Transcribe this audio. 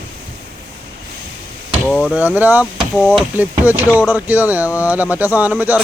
ഓരോ അന്നേരം ആ ഫോർക്ക് ലിഫ്റ്റ് വെച്ച് ലോഡ് ഇറക്കിയതാണ്. അല്ല, മറ്റേ സാധനം വെച്ച്.